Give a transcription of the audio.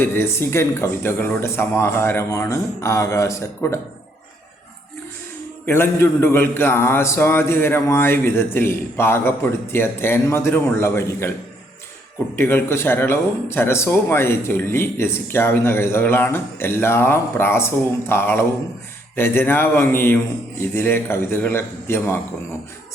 രസികൻ കവിതകളുടെ സമാഹാരമാണ് ആകാശക്കുട. ഇളംചുണ്ടുകൾക്ക് ആസ്വാദ്യകരമായ വിധത്തിൽ പാകപ്പെടുത്തിയ തേന്മധുരമുള്ള വരികൾ കുട്ടികൾക്ക് സരളവും സരസവുമായി ചൊല്ലി രസിക്കാവുന്ന കവിതകളാണ്. എല്ലാം പ്രാസവും താളവും രചനാഭംഗിയും ഇതിലെ കവിതകളെ ഹൃദ്യമാക്കുന്നു.